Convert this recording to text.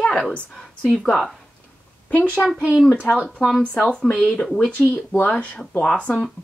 Shadows. So you've got Pink Champagne, Metallic Plum, Self-Made, Witchy, Blush, Blossom,